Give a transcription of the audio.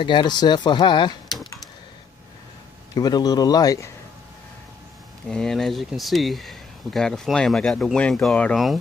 I got it set for high. Give it a little light. And as you can see, we got a flame. I got the WinGuard on.